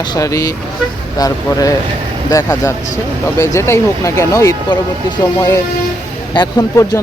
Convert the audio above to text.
শাড়ি তারপরে দেখা যাচ্ছে। তবে যেটাই হোক না কেন, ঈদ পরবর্তী সময়ে এখন পর্যন্ত।